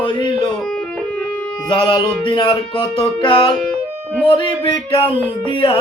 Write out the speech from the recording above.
রইল। জালালউদ্দিন আর কতকাল মরিবি কান্দিয়া।